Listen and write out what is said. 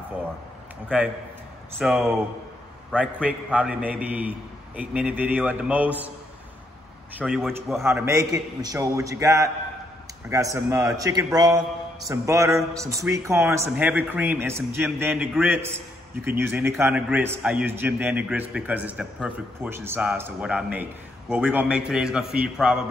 For. Okay, so right quick, probably maybe 8-minute video at the most. Show you how to make it. We show what you got. I got some chicken broth, some butter, some sweet corn, some heavy cream, and some Jim Dandy grits. You can use any kind of grits. I use Jim Dandy grits because it's the perfect portion size to what I make. What we're gonna make today is gonna feed probably